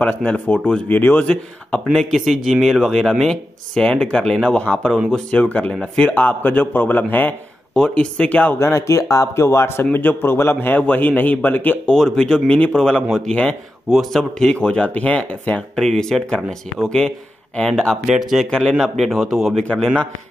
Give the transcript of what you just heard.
Personal photos, videos अपने किसी Gmail वगैरह में सेंड कर लेना, वहाँ पर उनको सेव कर लेना। फिर आपका जो प्रॉब्लम है, और इससे क्या होगा ना कि आपके व्हाट्सएप में जो प्रॉब्लम है वही नहीं बल्कि और भी जो मिनी प्रॉब्लम होती है वो सब ठीक हो जाती हैं फैक्ट्री रीसेट करने से। Okay, and update check कर लेना, अपडेट हो तो वो भी कर लेना।